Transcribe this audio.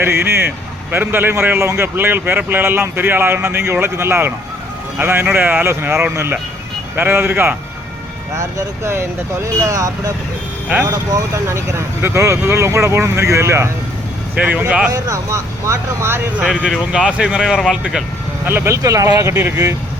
சரி, இனி வரும் தலைமுறைகளில் உங்கள் பிள்ளைகள் பேர பிள்ளைகள் எல்லாம் பெரிய ஆளாகணும்னா நீங்கள் உழைச்சி நல்லா ஆகணும். அதான் என்னுடைய ஆலோசனை, வேற ஒன்றும் இல்லை. வேற ஏதாவது இருக்கா? வேறு எதுக்கு இந்த தொழில அப்படியே போகட்டும்னு நினைக்கிறேன். இந்த தொழில் உங்களோட போகணும்னு நினைக்குது இல்லையா? சரி, உங்க மாற்றம் மாறிடலாம். சரி சரி, உங்கள் ஆசை நிறைவேற வாழ்த்துக்கள். நல்ல பெல்ட் எல்லாம் அழகாக கட்டியிருக்கு.